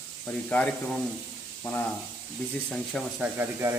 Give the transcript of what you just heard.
మరి ఈ కార్యక్రమం మన బీసీ సంక్షేమ శాఖ అధికారి.